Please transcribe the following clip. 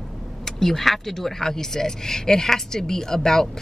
You have to do it how he says. It has to be about